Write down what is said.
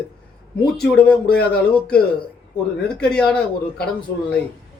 மூச்சு விடவே முடியாத அளவுக்கு ஒரு நெருக்கடியான ஒரு கடன் சூழ்நிலை.